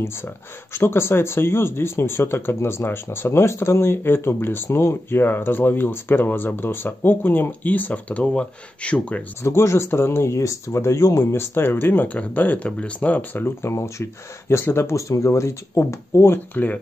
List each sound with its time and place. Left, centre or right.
0.7 s speech: left; by 9.2 s centre
9.4 s speech: left
11.5 s speech: left
13.6 s speech: left